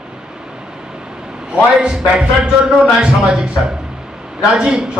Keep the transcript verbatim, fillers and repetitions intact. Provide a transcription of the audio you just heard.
হয় ব্যবসার জন্য নয় সামাজিক স্বার্থে। রাজি।